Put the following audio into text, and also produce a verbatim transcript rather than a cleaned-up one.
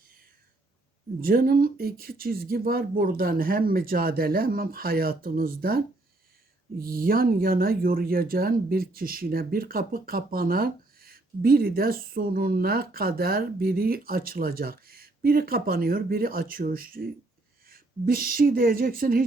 Canım, iki çizgi var buradan, hem mücadele hem hayatınızdan yan yana yürüyeceğin bir kişine bir kapı kapanan, biri de sonuna kadar biri açılacak. Biri kapanıyor, biri açıyor. Bir şey diyeceksin hiç.